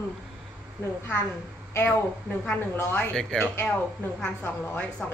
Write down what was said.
1,000 L 1,100 XL XL 1,200 2